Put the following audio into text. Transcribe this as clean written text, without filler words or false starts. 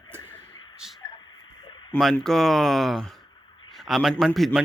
มันก็ มันผิดมัน